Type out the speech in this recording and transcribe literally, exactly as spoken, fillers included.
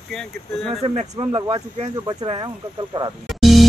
उसमें से मैक्सिमम लगवा चुके हैं, जो बच रहे हैं उनका कल करा दूंगा।